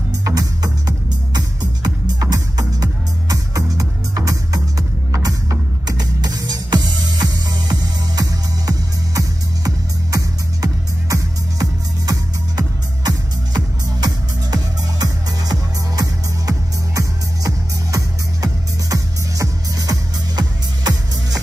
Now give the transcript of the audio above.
(no speech)